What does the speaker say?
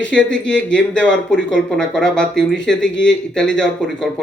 তিউনিসিয়াতে গিয়ে গেম দেওয়ার পরিকল্পনা করা বা তিউনিসিয়াতে গিয়ে ইতালি যাওয়ার পরিকল্পনা।